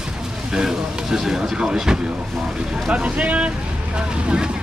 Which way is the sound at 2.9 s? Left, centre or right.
Right.